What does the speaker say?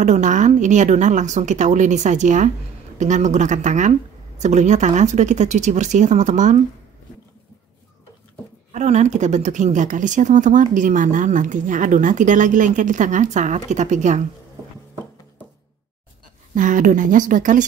Adonan, ini adonan langsung kita uleni saja dengan menggunakan tangan. Sebelumnya tangan sudah kita cuci bersih ya teman-teman. Adonan kita bentuk hingga kalis ya teman-teman, di mana nantinya adonan tidak lagi lengket di tangan saat kita pegang. Nah, adonannya sudah kalis.